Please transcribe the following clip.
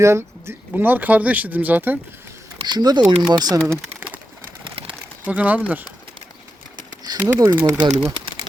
Bunlar kardeş dedim zaten. Şunda da oyun var sanırım. Bakın abiler. Şunda da oyun var galiba.